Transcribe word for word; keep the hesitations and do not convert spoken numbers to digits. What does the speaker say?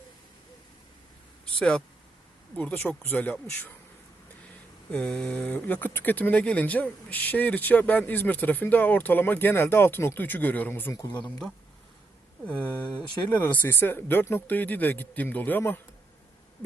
Seat burada çok güzel yapmış. Ee, yakıt tüketimine gelince şehir içi ben İzmir trafiğinde ortalama genelde altı nokta üçü görüyorum uzun kullanımda. Ee, şehirler arası ise dört nokta yedi de gittiğimde oluyor ama.